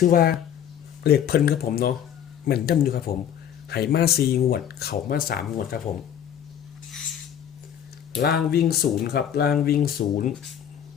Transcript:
ถือว่า เลขเพิ่นครับผมเนาะแม่นยำอยู่ครับผมไหมา4งวด เข่ามา3งวดครับผม ล่างวิ่ง0ครับล่างวิ่ง0